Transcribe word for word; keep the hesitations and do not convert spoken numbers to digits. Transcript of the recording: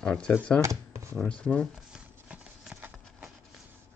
Arteta, Arsenal.